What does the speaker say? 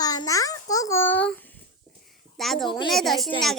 하나 go go. 나도 오늘도 신나게.